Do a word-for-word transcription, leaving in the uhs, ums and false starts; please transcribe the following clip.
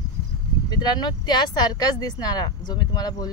मित्रांनो, त्यासारखाच दिसणारा जो मी तुम्हाला बोलले.